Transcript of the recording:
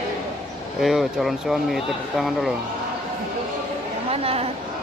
Ayo, calon suami, tepuk tangan dulu. Yang mana?